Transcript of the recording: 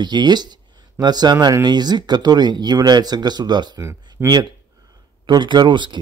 Есть национальный язык, который является государственным? Нет, только русский.